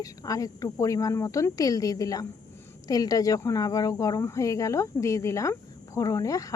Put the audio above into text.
আর একটু পরিমাণ মতন তেল দিয়ে দিলাম। তেলটা যখন আবারও গরম হয়ে গেল, দিয়ে দিলাম ফোড়নে।